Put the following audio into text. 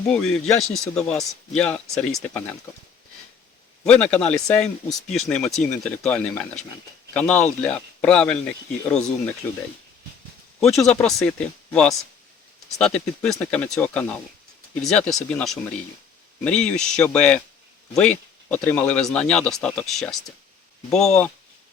Любов'ю і вдячністю до вас, я Сергій Степаненко. Ви на каналі Сейм Успішний емоційно-інтелектуальний менеджмент. Канал для правильних і розумних людей. Хочу запросити вас стати підписниками цього каналу і взяти собі нашу мрію. Мрію, щоб ви отримали визнання, достаток, щастя. Бо